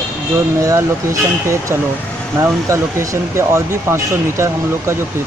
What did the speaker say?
जो मेरा लोकेशन पे चलो। मैं उनका लोकेशन पे और भी 500 मीटर हम लोग का जो।